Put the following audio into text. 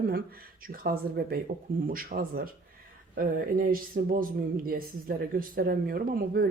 Çünkü hazır bebek okunmuş hazır. Enerjisini bozmayayım diye sizlere gösteremiyorum ama böyle.